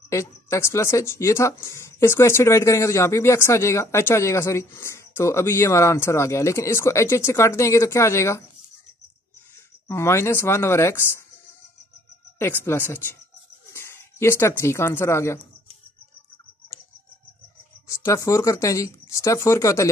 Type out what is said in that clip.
X plus h, ये था। इसको एच से डिवाइड करेंगे तो यहाँ पे भी एक्स आ जाएगा, एच आ जाएगा सॉरी। तो अभी ये हमारा आंसर आ गया, लेकिन इसको एच एच से काट देंगे तो क्या आ जाएगा, -1 over x x plus h। ये स्टेप 3 का आंसर आ गया। स्टेप 4 करते हैं जी। स्टेप 4 क्या होता है?